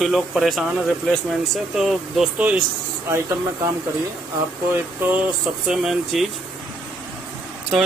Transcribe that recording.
लोग परेशान हैं रिप्लेसमेंट से, तो दोस्तों इस आइटम में काम करिए। आपको एक तो सबसे मेन चीज़, तो।